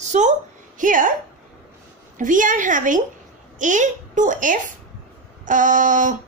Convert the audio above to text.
So here we are having A to F.